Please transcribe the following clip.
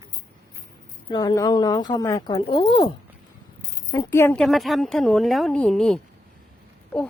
รอน้องๆ เข้ามาก่อน โอ้ มันเตรียมจะมาทำถนนแล้วนี่ นี่ โอ้